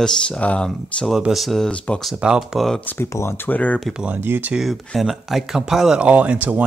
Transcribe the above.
Syllabuses, books about books, people on Twitter, people on YouTube, and I compile it all into one